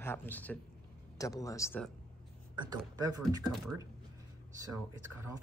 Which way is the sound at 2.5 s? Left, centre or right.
Centre.